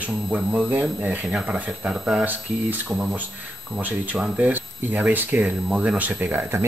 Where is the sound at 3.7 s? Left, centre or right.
Right.